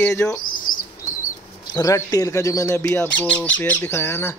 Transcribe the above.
ये जो red tell का जो मैंने अभी आपको पेयर दिखाया ना।